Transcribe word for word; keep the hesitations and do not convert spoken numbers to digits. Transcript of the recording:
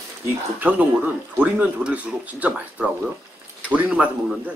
이 곱창 전골은 졸이면 졸일수록 진짜 맛있더라고요. 졸이는 맛에 먹는데.